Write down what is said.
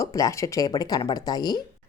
Plaster చేయబడి కనబడతాయి.